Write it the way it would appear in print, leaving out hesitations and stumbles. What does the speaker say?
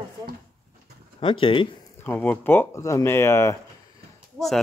Ok, on voit pas, mais ça.